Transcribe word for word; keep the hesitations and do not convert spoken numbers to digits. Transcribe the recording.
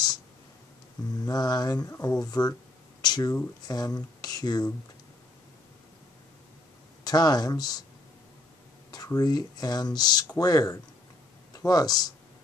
nine over two n cubed times three n squared plus.